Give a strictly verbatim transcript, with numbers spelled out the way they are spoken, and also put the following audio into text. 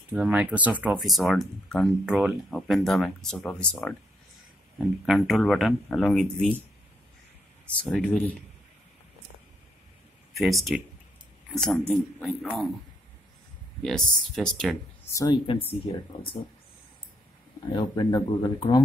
To the Microsoft Office Word, control, open the Microsoft Office Word and control button along with V, so it will paste it. Something going wrong. Yes, pasted. So you can see here also. I open the Google Chrome.